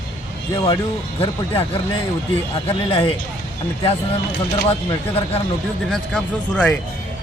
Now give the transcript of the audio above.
जे वाढीव घरपट्टी आकारलेले आहे आणि त्या संदर्भात मिळकतधारकांना नोटीस देण्याचं काम सुद्धा सुरू आहे.